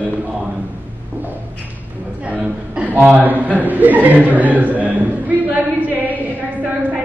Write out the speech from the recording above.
On Tiangeria's end. We love you, Jay, and are so excited.